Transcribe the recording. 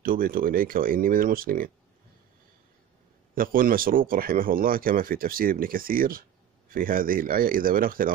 تبت إليك وإني من المسلمين. يقول مسروق رحمه الله كما في تفسير ابن كثير في هذه الآية: إذا بلغت.